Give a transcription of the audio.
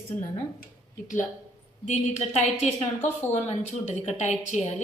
చేస్తున్నాను ఇట్లా. దీన్ని ఇట్లా టైట్ చేసినాం అనుకో ఫోన్ మంచిగా ఉంటుంది. ఇక్కడ టైట్ చేయాలి.